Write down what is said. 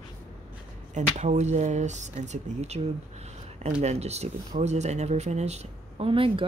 And poses and stupid YouTube, and then just stupid poses I never finished. Oh my god.